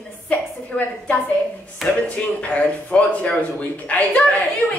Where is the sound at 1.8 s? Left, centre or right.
Centre.